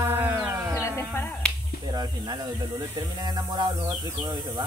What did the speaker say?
Se la haces parada. Pero al final los de Lourdes terminan enamorados los otros y como se van.